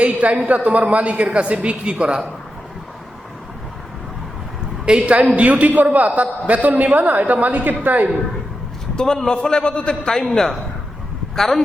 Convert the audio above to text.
এই টাইমটা তোমার মালিকের কাছে বিক্রি করা। এই টাইম ডিউটি করবা, তার বেতন নিবা না, এটা মালিকের টাইম, তোমার নফল ইবাদতের টাইম না। কারণ।